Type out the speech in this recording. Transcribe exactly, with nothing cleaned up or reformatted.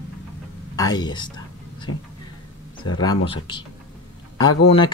Ahí está, ¿sí? Cerramos aquí. Hago una